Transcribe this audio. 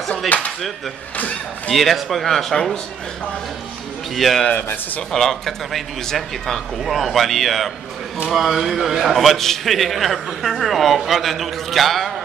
Son habitude, il reste pas grand-chose. Puis, ben, c'est ça. Alors, 92e qui est en cours. On va aller. On va digérer un peu. On va prendre un autre liqueur.